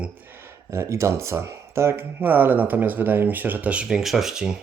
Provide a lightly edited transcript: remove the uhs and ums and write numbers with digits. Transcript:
idąca. Tak, no ale natomiast wydaje mi się, że też w większości.